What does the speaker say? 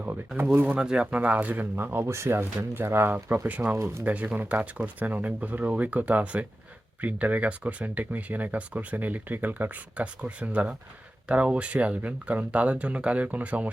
হবে। আমি বলবো না যে আপনারা আসবেন না, অবশ্যই আসবেন। যারা প্রফেশনাল দেশে কোনো কাজ করছেন, অনেক বছরের অভিজ্ঞতা আছে, প্রিন্টারে কাজ করছেন, টেকনিশিয়ানে কাজ করছেন, ইলেকট্রিক্যাল কাজ করছেন যারা, তারা অবশ্যই আসবেন, কারণ তাদের জন্য কাজের কোনো সমস্যা।